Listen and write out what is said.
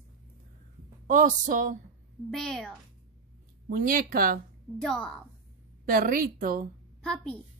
Oso. Bear. Muñeca. Doll. Perrito. Puppy.